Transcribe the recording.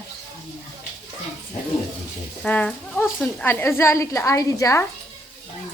Hepimiz yiyeceğiz. Ha, olsun hani özellikle ayrıca.